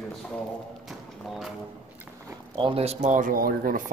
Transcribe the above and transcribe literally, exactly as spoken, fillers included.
Install the module. On this module, all you're gonna